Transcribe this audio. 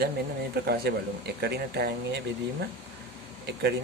දැන් මෙන්න මේ ප්‍රකාශය බලමු. 1 ඍණ tan A බෙදීම 1 ඍණ.